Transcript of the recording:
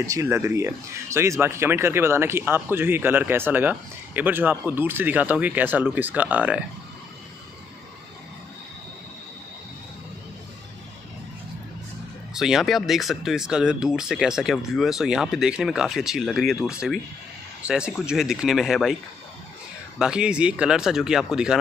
अच्छी लग रही है। सो इस बाकी कमेंट करके बताना कि आपको जो है ये कलर कैसा लगा। एक बार जो आपको दूर से दिखाता हूँ कि कैसा लुक इसका आ रहा है। सो यहाँ पे आप देख सकते हो इसका जो है दूर से कैसा क्या व्यू है। सो यहाँ पे देखने में काफ़ी अच्छी लग रही है दूर से भी। सो ऐसी कुछ जो है दिखने में है बाइक। बाकी ये कलर था जो कि आपको दिखाना।